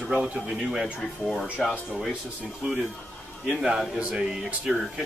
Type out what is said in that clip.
A relatively new entry for Shasta Oasis. Included in that is a exterior kitchen.